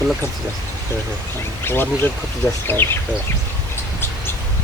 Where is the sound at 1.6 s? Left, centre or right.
Left.